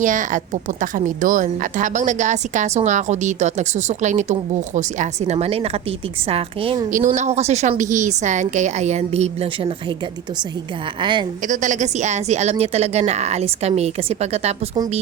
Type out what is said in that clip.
At pupunta kami doon. At habang nag-aasikaso nga ako dito at nagsusuklay nitong buko, si Asi naman ay nakatitig sa akin. Inuna ko kasi siyang bihisan, kaya ayan, behave lang siya nakahiga dito sa higaan. Ito talaga si Asi, alam niya talaga na aalis kami kasi pagkatapos kong